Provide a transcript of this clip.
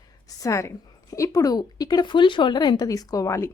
సరే, ఇప్పుడు ఇక్కడ ఫుల్ షోల్డర్ ఎంత తీసుకోవాలి?